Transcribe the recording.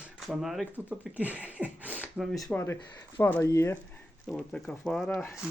Фонарик тут такий. Замість фари. Фара є. Ось така фара.